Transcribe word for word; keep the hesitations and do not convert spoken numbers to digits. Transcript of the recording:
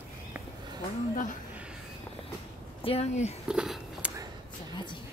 我弄到接上去，小垃圾。